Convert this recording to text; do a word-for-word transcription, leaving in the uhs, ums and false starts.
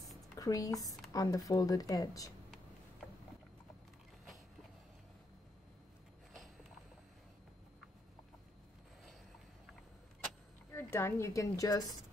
Crease on the folded edge. You're done, you can just